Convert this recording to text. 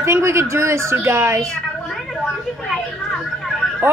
I think we could do this, you guys.